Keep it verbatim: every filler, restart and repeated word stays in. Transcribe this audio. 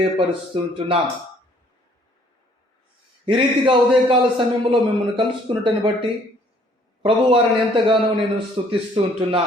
తెలియపరుస్తూ ఉంటున్నాను. ఈ రీతిగా ఉదయకాల సమయంలో మిమ్మల్ని కలుసుకున్నటని బట్టి ప్రభు వారిని ఎంతగానో నేను స్తుతిస్తూ ఉంటున్నాను.